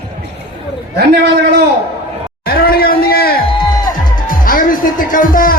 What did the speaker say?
ಧನ್ಯವಾದಗಳು. ಮೆರವಣಿಗೆಯೊಂದಿಗೆ ಆಗಮಿಸುತ್ತಿರ್ತಕ್ಕಂಥ.